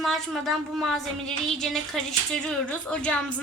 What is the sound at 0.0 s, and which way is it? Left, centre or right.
A woman's voice, centre.